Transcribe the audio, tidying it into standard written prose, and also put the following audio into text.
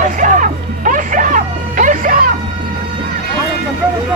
בושה! בושה! בושה!